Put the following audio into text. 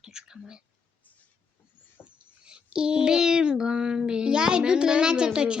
Точка моя. І Бім-бам, бім, я йду 13 бім, бім,